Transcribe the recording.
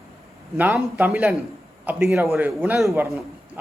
நாம் தமிழன் அப்படிங்கிற ஒரு உணர்வு வரணும்.